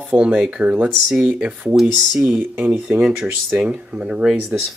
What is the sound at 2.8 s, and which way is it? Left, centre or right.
Speech, centre.